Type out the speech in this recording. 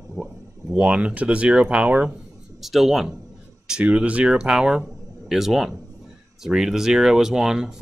1 to the 0 power, still 1. 2 to the 0 power is 1. 3 to the 0 is 1.